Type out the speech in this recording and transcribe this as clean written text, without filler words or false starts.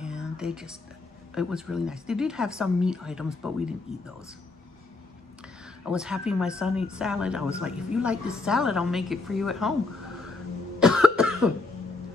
And it was really nice. They did have some meat items, but we didn't eat those. I was happy my son ate salad. I was like, if you like this salad, I'll make it for you at home.